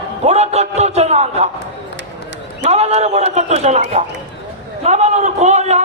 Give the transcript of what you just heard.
ಬುಡಕಟ್ಟು ಜನಾಂಗ, ನಾವೆಲ್ಲರೂ ಬುಡಕಟ್ಟು ಜನಾಂಗ, ನಾವೆಲ್ಲರೂ ಕೋಯ.